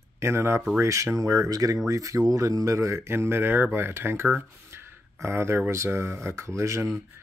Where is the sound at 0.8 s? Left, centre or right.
Right.